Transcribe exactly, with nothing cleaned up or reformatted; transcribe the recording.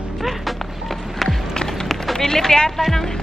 Bili yata ng